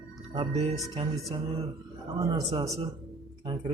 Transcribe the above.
ABS, konditsioner, hamma narsasi konkret.